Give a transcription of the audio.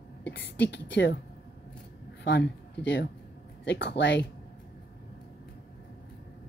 It's sticky too. Fun to do. It's like clay.